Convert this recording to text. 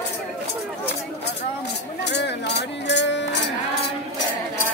Agam larige.